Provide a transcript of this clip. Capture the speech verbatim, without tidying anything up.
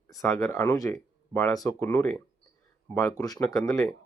Sagar अनुजे, Balaso कुन्नुरे, Balkrishna Kandale.